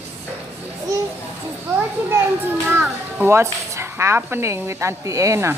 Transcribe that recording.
She's going to the Auntie. What's happening with Auntie Ena?